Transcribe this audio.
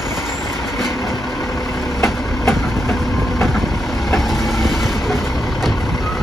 (no speech)